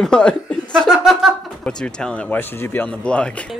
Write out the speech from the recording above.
Much. What's your talent? Why should you be on the vlog?